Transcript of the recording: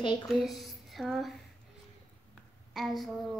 Take this off as a little.